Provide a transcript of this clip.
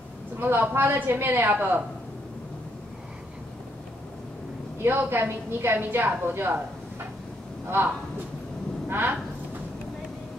怎么老趴在前面呢，阿伯？以后改名，你改名叫阿伯就好了，好不好？啊？